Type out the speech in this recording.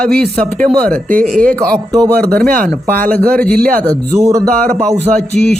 20 September ते 1 October दरम्यान पालघर जिल्ह्यात जोरदार पावसाची.